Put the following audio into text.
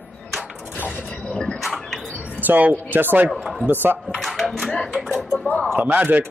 So just like the magic.